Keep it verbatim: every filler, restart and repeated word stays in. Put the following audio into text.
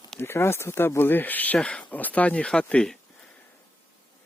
Якраз тут були ще останні хати.